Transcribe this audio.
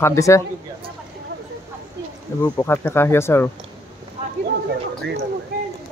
প্ৰসাদ দিছে, এইবোৰ প্ৰসাদ ফেকা আহি আছে আৰু।